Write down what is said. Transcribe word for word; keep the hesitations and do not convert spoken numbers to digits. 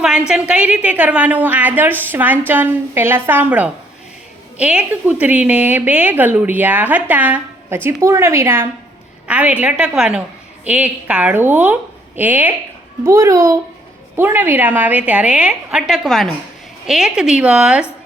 વાંચન કઈ રીતે કરવાનું? આદર્શ વાંચન પહેલાં સાંભળો. એક કૂતરીને બે ગલુડિયા હતા. પછી પૂર્ણ વિરામ આવે એટલે અટકવાનું. એક કાળું, એક ભૂરું. પૂર્ણ વિરામ આવે ત્યારે અટકવાનું. એક દિવસ.